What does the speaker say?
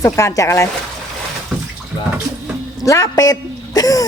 สบการณ์จากอะไร ลาบเป็ด